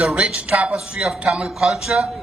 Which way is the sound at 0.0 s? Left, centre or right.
Centre.